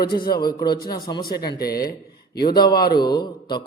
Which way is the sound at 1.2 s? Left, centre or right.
Left.